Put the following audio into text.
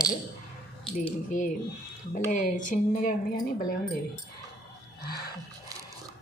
దీనికి భలే చిన్నగా ఉంది కానీ భలే ఉంది ఇది.